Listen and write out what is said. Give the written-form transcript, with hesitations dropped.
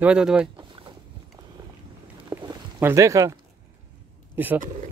Давай, давай, давай. Мордеха. Иди сюда.